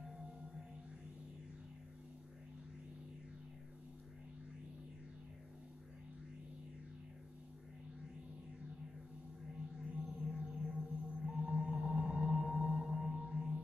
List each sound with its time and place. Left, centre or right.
0.0 s music: centre
9.5 s music: centre
13.1 s music: right